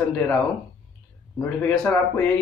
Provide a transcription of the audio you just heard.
दे रहा हूँ। नोटिफिकेशन आपको यही।